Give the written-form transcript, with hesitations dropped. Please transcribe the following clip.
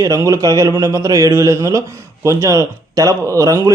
రంగులు కలగలిపిన మాత్రం 7,500. కొంచెం తెల్ల రంగులు.